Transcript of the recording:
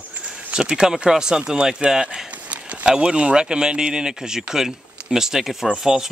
So if you come across something like that, I wouldn't recommend eating it because you could mistake it for a false